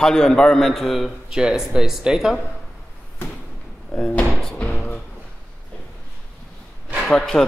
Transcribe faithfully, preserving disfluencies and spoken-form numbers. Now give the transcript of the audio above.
Paleoenvironmental G I S-based data and uh, structure.